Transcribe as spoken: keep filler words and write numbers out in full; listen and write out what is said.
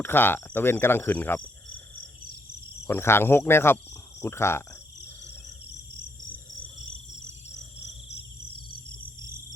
ดข่าตะเวนกำลังขึ้นครับ ค่อนข้างหกแน่ครับ กุดข่า